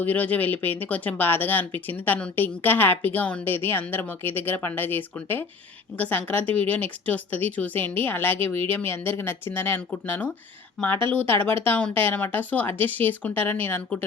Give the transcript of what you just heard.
భోగి రోజే వెళ్ళిపోయింది. కొంచెం బాధగా అనిపించింది. తను ఉంటే ఇంకా హ్యాపీగా ఉండేది, అందరం ఒకే దగ్గర పండగ చేసుకుంటే. ఇంకా సంక్రాంతి వీడియో నెక్స్ట్ వస్తుంది, చూసేయండి. అలాగే వీడియో మీ అందరికీ నచ్చిందని అనుకుంటున్నాను. మాటలు తడబడతా ఉంటాయన్నమాట. సో అడ్జస్ట్ చేసుకుంటారని నేను అనుకుంటున్నాను.